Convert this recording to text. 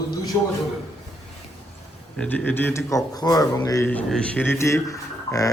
200 বছরের। এটি এটি কক্ষ এবং এই সিঁড়িটি।